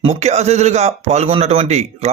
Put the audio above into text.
ముఖ్య అతిథులుగా పాల్గొన్నటువంటి.